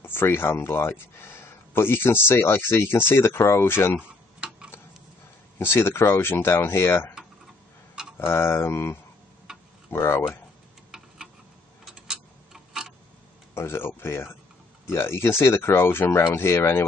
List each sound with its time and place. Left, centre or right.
0.0 s speech: left
5.6 s speech: left
8.0 s tick-tock: centre
8.3 s speech: left
11.8 s tick-tock: centre
13.6 s speech: left